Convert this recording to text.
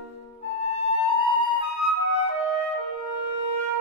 (no speech)